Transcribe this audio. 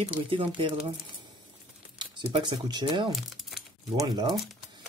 Pour éviter d'en perdre. C'est pas que ça coûte cher, loin de là.